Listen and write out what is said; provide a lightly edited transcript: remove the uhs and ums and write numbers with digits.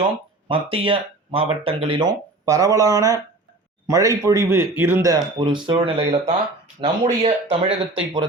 மத்திய மாவட்டங்களிலும் பரவலான மழைப்பொழிவு இருந்த ஒரு சூழ்நிலையில தான் நம்முடைய தமிழகத்தை பொறுத்த.